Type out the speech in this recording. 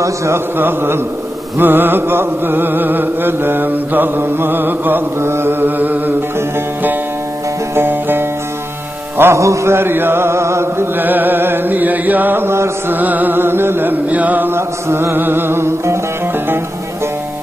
Olacak dalım mı kaldı, ölem dalım mı kaldı? Ahu feryat ile niye yanarsın, ölem yanarsın?